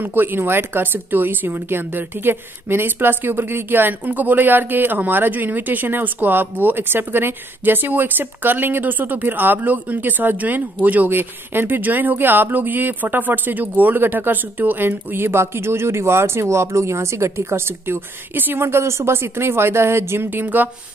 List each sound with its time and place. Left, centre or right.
0.0 s speech: right
20.2 s speech: right